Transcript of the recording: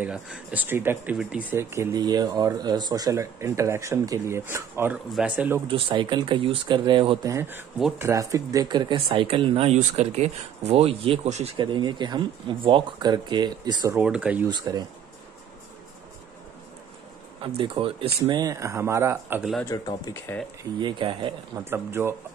Street activity से के लिए और सोशल इंटरेक्शन के लिए। और वैसे लोग जो साइकिल का यूज़ कर रहे होते हैं वो ट्रैफिक देख करके साइकिल ना यूज़ करके वो ये कोशिश करेंगे कि हम वॉक करके इस रोड का यूज़ करें। अब देखो इसमें हमारा अगला जो टॉपिक है ये क्या है, मतलब जो।